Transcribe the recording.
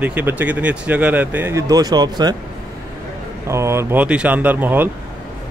देखिए बच्चे कितनी अच्छी जगह रहते हैं। ये दो शॉप्स हैं और बहुत ही शानदार माहौल।